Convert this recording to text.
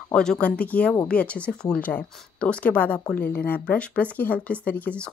और जो गंदगी है वो भी अच्छे से फूल जाए। तो उसके बाद आपको ले लेना है ब्रश। ब्रश की हेल्प से इस तरीके से इसको